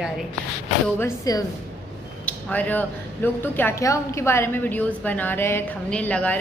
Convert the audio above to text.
रहे। तो बस, और लोग तो क्या क्या उनके बारे में वीडियोस बना रहे हैं, थंबनेल लगा रहे।